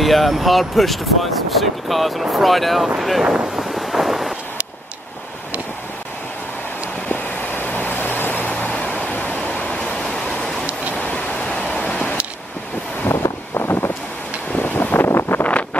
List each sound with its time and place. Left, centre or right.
0.0 s speech: centre
3.5 s wind noise: centre
7.6 s vehicle: left
8.5 s vehicle: left
9.1 s vehicle: left
9.4 s vehicle: left
9.8 s a sound: left
10.4 s vehicle: centre
11.0 s a sound: left
13.1 s vehicle: left
14.6 s wind noise: left
15.0 s wind noise: left
15.4 s wind noise: left